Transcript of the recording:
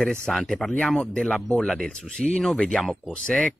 Interessante, parliamo della bolla del susino, vediamo cos'è,